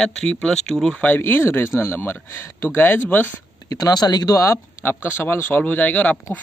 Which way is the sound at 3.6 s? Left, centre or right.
Left.